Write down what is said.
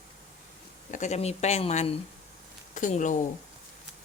แล้วก็จะมีแป้งมัน ครึ่งโล